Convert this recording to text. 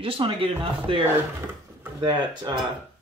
You just want to get enough there that